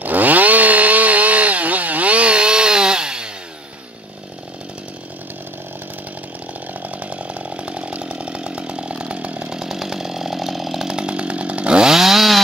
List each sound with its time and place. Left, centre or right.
0.0 s chainsaw: right; by 3.3 s centre
6.8 s chainsaw: right
9.6 s chainsaw: centre
10.9 s chainsaw: centre